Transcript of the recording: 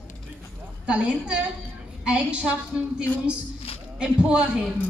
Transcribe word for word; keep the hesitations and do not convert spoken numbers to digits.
Talente, Eigenschaften, die uns emporheben.